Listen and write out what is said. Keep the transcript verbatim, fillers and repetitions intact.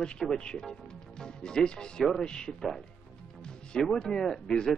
В отчете. Здесь все рассчитали. Сегодня без